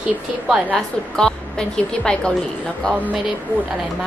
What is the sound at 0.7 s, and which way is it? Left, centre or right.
A woman's voice, centre.